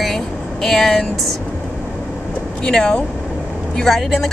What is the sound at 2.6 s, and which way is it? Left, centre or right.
Speech, centre.